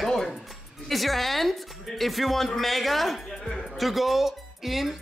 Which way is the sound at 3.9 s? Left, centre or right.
Centre.